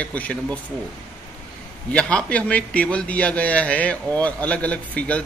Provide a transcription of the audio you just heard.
Question number 4, यहाँ पे हमें एक टेबल दिया गया है और अलग अलग फिगर।